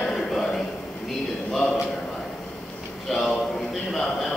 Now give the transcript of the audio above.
Everybody needed love in their life. So when you think about